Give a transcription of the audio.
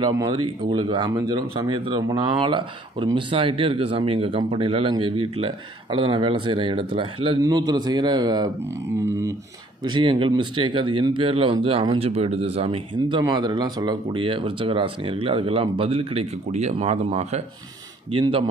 மாதிரி உங்களுக்கு அமைஞ்சிரும். சமயத்தில் ரொம்ப நாளாக ஒரு மிஸ் ஆகிட்டே இருக்குது சாமி, எங்கள் கம்பெனியில் இல்லை எங்கள் வீட்டில் அல்லது நான் வேலை செய்கிற இடத்துல இல்லை இன்னொருத்தர் செய்கிற விஷயங்கள் மிஸ்டேக் அது என் பேரில் வந்து அமைஞ்சு போயிடுது சாமி, இந்த மாதிரிலாம் சொல்லக்கூடிய விருச்சகராசினியர்கள் அதுக்கெல்லாம் பதில் கிடைக்கக்கூடிய மாதமாக இந்த